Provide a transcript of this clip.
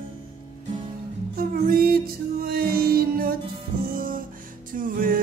A bridge way not far to where.